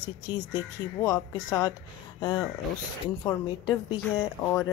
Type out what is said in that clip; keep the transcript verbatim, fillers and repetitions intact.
सी चीज़ देखी वो आपके साथ उस इंफॉर्मेटिव भी है और।